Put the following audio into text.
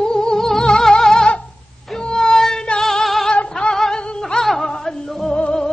열나 광한노.